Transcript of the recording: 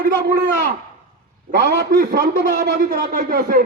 एकदा पुढे या. गावातली शांतता अबाधित राखायची असेल.